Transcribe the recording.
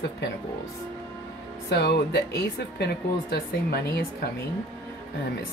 Of Pentacles. So the Ace of Pentacles does say money is coming. It